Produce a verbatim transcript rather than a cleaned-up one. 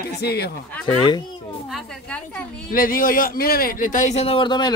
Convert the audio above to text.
Que sí, viejo. Sí. Le digo yo, míreme, le está diciendo Gordomelo.